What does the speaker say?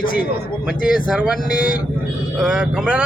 म्हणजे सर्वांनी कमळाला.